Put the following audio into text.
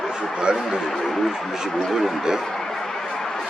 10시 반인데 지금 7시 25분인데.